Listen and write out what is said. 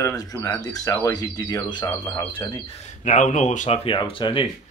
أنا جبتو من عندك الساعة ويجي يدي ديالو ان شاء الله عاوتاني نعاونوه وصافي عاوتاني.